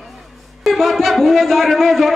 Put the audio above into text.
માથે ભૂવો જારનો.